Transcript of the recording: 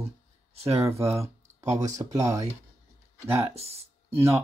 server power supply that's not